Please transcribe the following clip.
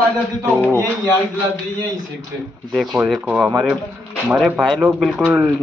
तो यहीं आग जलाते, यहीं सेकते। देखो देखो हमारे भाई लोग बिल्कुल।